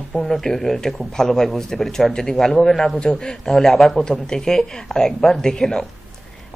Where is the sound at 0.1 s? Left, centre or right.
Centre.